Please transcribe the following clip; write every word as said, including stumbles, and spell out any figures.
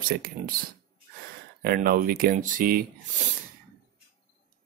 Seconds. And now we can see.